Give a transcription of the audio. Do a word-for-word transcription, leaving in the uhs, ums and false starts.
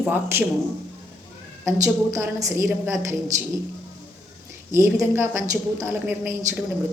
వాక్యము పంచభూతాలను శరీరముగా ధరించి ఏ విధంగా పంచభూతాలకు నిర్ణయించినటువంటి.